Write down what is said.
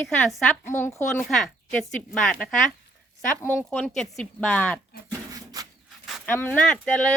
ค่ะทรัพย์มงคลค่ะ70 บาทนะคะทรัพย์มงคล70 บาท อำนาจเจริญ